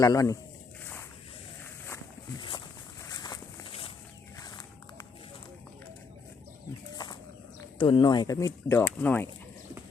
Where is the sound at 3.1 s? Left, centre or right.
Centre.